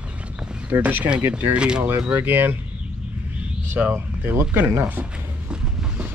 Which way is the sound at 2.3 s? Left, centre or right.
Right.